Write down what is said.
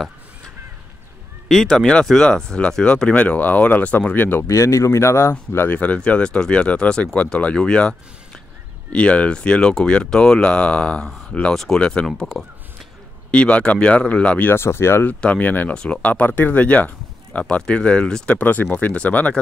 Y también la ciudad primero, ahora la estamos viendo bien iluminada, la diferencia de estos días de atrás en cuanto a la lluvia y el cielo cubierto la oscurecen un poco. Y va a cambiar la vida social también en Oslo. A partir de ya, a partir de este próximo fin de semana.